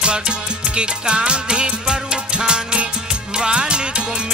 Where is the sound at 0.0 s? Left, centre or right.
Right.